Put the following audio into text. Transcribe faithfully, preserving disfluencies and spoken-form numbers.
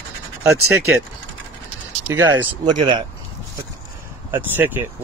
A ticket. You guys, look at that. A ticket.